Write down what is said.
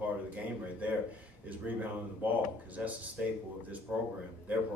Part of the game right there is rebounding the ball, because that's a staple of this program, their program.